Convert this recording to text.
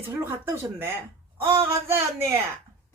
절로 갔다 오셨네. 감사해요, 언니.